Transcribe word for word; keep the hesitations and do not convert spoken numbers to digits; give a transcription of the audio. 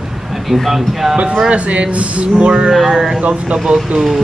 But for us, it's more comfortable to.